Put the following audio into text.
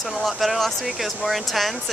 Went a lot better last week. It was more intense.